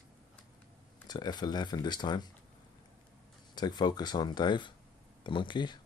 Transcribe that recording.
To F11 this time. Take focus on Dave, the monkey.